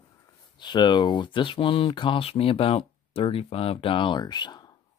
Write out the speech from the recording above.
So this one cost me about $35.